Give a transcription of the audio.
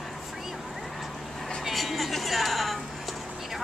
Free art? And, you know,